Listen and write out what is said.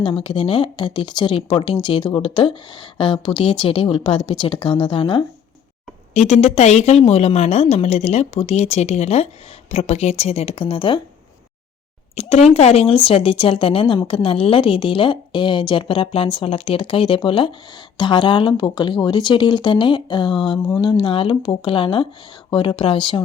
നമുക്കിതിനെ തിരിച്ച് റിപ്പോർട്ടിങ് ചെയ്ത് കൊടുത്ത് പുതിയ ചെടി ഉൽപ്പാദിപ്പിച്ചെടുക്കാവുന്നതാണ്. ഇതിന്റെ തൈകൾ മൂലമാണ് നമ്മളിതിൽ പുതിയ ചെടികൾ പ്രൊപ്പഗേറ്റ് ചെയ്തെടുക്കുന്നത്. ഇത്രയും കാര്യങ്ങൾ ശ്രദ്ധിച്ചാൽ തന്നെ നമുക്ക് നല്ല രീതിയിൽ ജെർബറ പ്ലാന്റ്സ് വളർത്തിയെടുക്കാം. ഇതേപോലെ ധാരാളം പൂക്കൾ, ഒരു ചെടിയിൽ തന്നെ 3ഉം 4ഉം പൂക്കളാണ് ഓരോ പ്രാവശ്യം.